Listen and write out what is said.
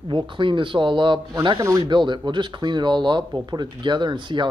We'll clean this all up. We're not going to rebuild it. We'll just clean it all up. We'll put it together and see how